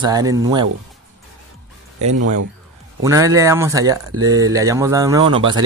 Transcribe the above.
A dar en nuevo. En nuevo. Una vez le hayamos dado nuevo, nos va a salir.